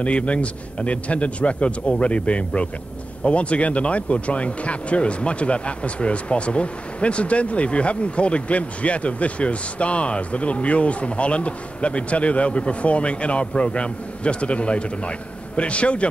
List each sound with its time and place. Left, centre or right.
0.0 s a man's voice: left